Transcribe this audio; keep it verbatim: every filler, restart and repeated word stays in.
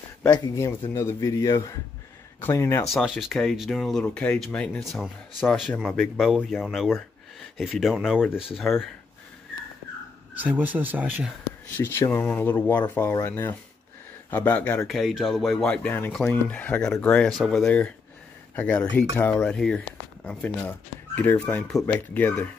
Back again with another video, cleaning out Sasha's cage, doing a little cage maintenance on Sasha, my big boa. Y'all know her. If you don't know her, this is her. Say, what's up, Sasha? She's chilling on a little waterfall right now. I about got her cage all the way wiped down and cleaned. I got her grass over there. I got her heat tile right here. I'm finna get everything put back together.